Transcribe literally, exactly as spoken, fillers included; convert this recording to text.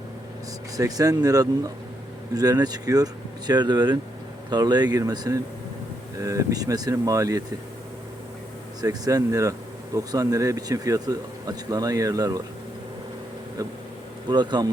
seksen liranın üzerine çıkıyor biçerdöverin tarlaya girmesinin, e, biçmesinin maliyeti. seksen lira, doksan liraya biçim fiyatı açıklanan yerler var. E, bu rakamlar.